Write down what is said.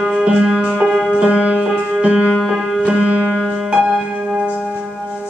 (no speech)